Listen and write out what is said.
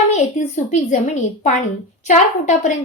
येथील सुपीक जमिनीत पाणी 4 फुटापर्यंत.